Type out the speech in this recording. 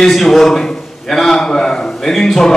தேசிய ஓர்மை. ஏன்னா லெனின் சொல்ற.